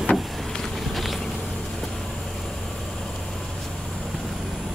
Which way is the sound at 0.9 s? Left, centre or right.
Centre.